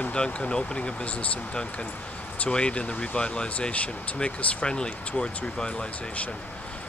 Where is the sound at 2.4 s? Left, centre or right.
Centre.